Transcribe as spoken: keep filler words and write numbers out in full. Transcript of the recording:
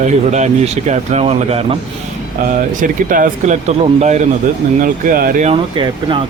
ഇവിടെ അനീഷ് ക്യാപ്റ്റനാവാനുള്ള കാരണം. ആ, ശരിക്കും ടാസ്ക് ലെറ്ററിൽ ഉണ്ടായിരുന്നത് നിങ്ങൾക്ക് ആരെയാണോ ക്യാപ്റ്റൻ.